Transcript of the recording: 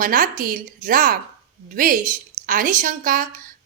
मनातील राग, द्वेष आणि शंका.